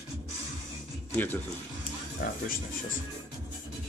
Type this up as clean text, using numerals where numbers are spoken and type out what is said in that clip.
Нет, это... А, точно, сейчас.